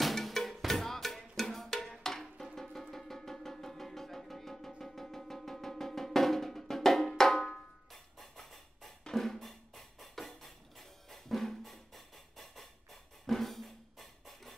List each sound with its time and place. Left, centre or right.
0.0 s music: centre
7.9 s drum: centre